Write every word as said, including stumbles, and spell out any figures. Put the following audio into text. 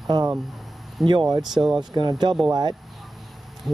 um, yards, so I was gonna double that.